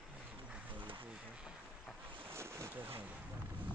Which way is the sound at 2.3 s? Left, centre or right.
Right.